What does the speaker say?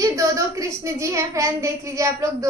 दो दो कृष्ण जी हैं फ्रेंड, देख लीजिए आप लोग।